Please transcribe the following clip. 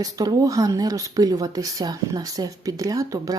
Пересторога не розпилюватися на все впідряд, обрати.